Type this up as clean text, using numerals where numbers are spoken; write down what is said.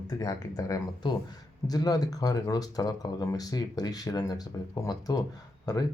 ಮುತ್ತಿಗೆ ಹಾಕಿದ್ದಾರೆ ಮತ್ತು ಜಿಲ್ಲಾಧಿಕಾರಿಗಳು ಸ್ಥಳಕ್ಕಾಗಮಿಸಿ ಪರಿಶೀಲನೆ ನಡೆಸಬೇಕು ಮತ್ತು.